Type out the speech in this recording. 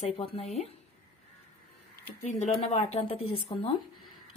అయిపోతున్నాయి. ఇప్పుడు ఇందులో ఉన్న వాటర్ అంతా తీసేసుకుందాం.